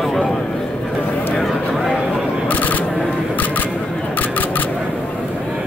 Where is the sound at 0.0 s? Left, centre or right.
Centre.